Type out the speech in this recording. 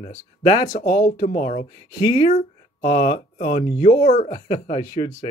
That's all tomorrow. Here on your, I should say,